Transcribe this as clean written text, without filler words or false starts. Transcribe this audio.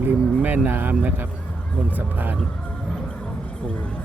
ริมแม่น้ำนะครับ บนสะพาน ปูน